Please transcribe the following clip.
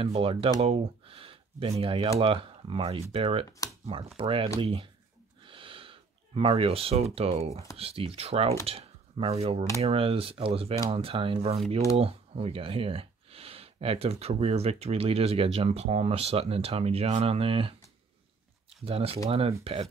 Bilardello, Benny Ayala, Marty Barrett, Mark Bradley, Mario Soto, Steve Trout, Mario Ramirez, Ellis Valentine, Vern Buell. What we got here? Active career victory leaders. You got Jim Palmer, Sutton, and Tommy John on there. Dennis Leonard, Pat